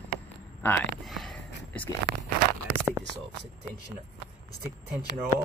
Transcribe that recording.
Alright, let's get it. Let's take this off. Let's take the tensioner off.